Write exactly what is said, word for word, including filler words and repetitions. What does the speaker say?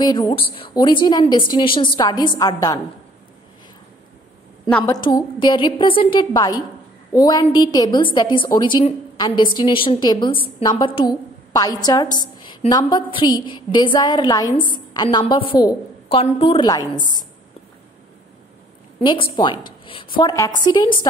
Routes, origin and destination studies are done. Number two, they are represented by O and D tables, that is origin and destination tables. Number two, pie charts. Number three, desire lines, and number four, contour lines. Next point, for accident